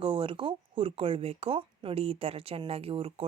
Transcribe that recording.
ಆಗೋವರೆಗೂ ಹುರ್ಕೊಳ್ಬೇಕು. ನೋಡಿ, ಈ ಥರ ಚೆನ್ನಾಗಿ.